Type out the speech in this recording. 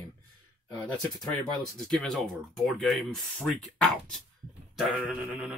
That's it for today, everybody. Looks like this game is over. Board Game Freak out.